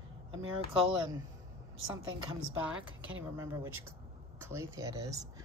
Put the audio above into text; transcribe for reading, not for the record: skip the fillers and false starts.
A miracle and something comes back. I can't even remember which Calathea it is.